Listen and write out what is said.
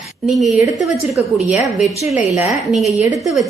நீங்க எடுத்து வச்சிருக்கக்கூடிய வெற்றிலையில நீங்க எடுத்து